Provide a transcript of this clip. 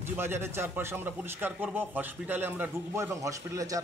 বাজারের চারপাশ আমরা পরিষ্কার করব, হসপিটালে আমরা ঢুকবো এবং হসপিটালের চার।